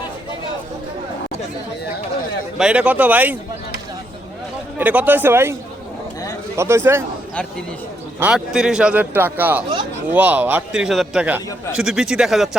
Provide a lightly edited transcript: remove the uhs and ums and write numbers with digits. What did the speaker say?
ভাই এটা কত ভাই? এটা কত হয়েছে ভাই? কত হয়েছে? 38। 38,000 টাকা। ওয়াও, 38,000 টাকা। শুধু বিচি দেখা যাচ্ছে।